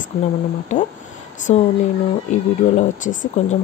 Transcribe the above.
చేసుకున్నాం అన్నమాట. సో నేను ఈ వీడియోలో వచ్చేసి కొంచెం.